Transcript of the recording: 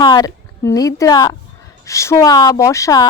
আহার, নিদ্রা, শোয়া, বসা।